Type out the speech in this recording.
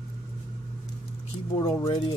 Keyboard already.